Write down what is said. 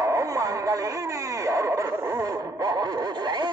Omang kali ini harus berduel Fahri Husain.